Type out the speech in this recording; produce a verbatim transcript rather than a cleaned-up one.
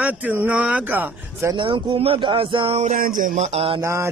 Tun haka sannan kuma ga sauran jama'a na.